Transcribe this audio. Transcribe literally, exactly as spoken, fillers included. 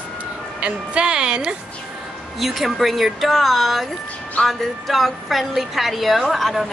And then you can bring your dog on this dog-friendly patio. I don't know.